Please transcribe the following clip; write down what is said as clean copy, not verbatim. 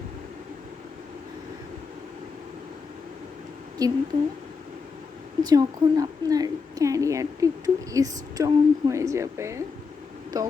কিন্তু যখন আপনার ক্যারিয়ারটা একটু স্ট্রং হয়ে যাবে।